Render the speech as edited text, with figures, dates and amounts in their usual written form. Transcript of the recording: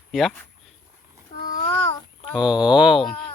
Ya? Oo. Oo.